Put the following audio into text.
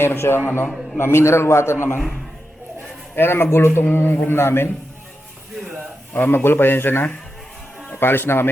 Meron siyang ano, na mineral water naman. Kaya na magulo tong room namin. Oh, magulo pa yan siya na. Paalis na kami.